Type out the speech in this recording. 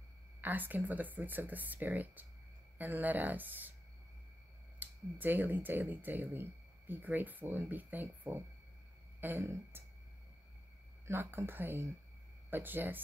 Ask Him for the fruits of the Spirit, and let us daily, daily, daily be grateful and be thankful and not complain, but just